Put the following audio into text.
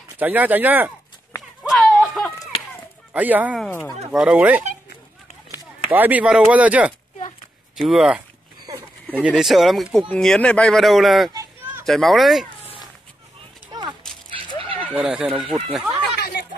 Tránh ra, tránh ra. Ấy da, vào đầu đấy. Có ai bị vào đầu bao giờ chưa? Chưa. Nhìn thấy sợ lắm, cái cục nghiến này bay vào đầu là chảy máu đấy. Đây này, xem nó vụt này.